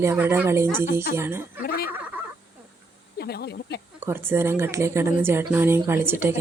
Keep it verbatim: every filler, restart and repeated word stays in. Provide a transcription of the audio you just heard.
അവരുടെ കളിയും ചിരിയൊക്കെയാണ്. കുറച്ച് നേരം കട്ടിലേക്ക് കിടന്ന് ചേട്ടനും കളിച്ചിട്ടൊക്കെ.